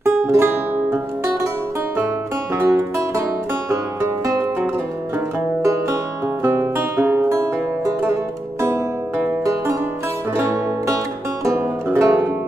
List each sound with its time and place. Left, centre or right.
0.3 s music: right
2.5 s music: right
5.6 s music: right
6.4 s music: right
11.5 s music: right